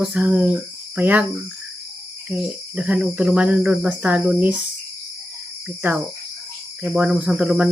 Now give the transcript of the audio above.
Sang payag kay daghan og tulumanon ron basta Lunes bitaw. Kay buwan mo sang tulumanon.